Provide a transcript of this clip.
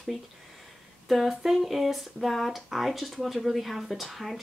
Week. The thing is that I just want to really have the time.